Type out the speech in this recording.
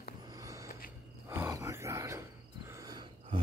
Oh my God.